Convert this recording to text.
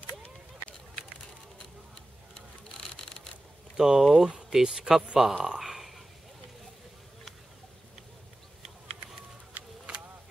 到 Discover。